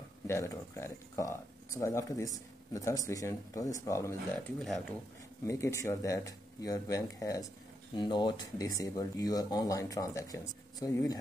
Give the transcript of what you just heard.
debit or credit card. So guys, after this, the third solution to this problem is that you will have to make it sure that your bank has not disabled your online transactions. So you will